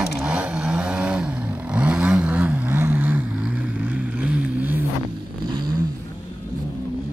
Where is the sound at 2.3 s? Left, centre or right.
Right.